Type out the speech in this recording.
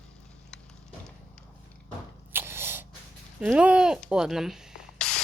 Ну, ладно.